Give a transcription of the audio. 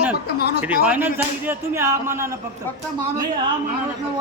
फक्त माणूस. फायनल सांगितलं तुम्ही, हा म्हणा ना फक्त. फक्त माणूस. नाही, हा म्हणा ना.